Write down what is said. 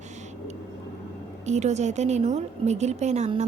ఈరోజైతే నేను మిగిలిపోయిన అన్నం.